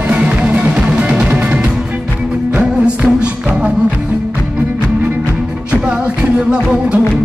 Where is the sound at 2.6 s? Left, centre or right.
Centre.